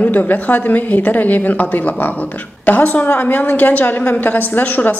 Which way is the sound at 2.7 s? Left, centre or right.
Left.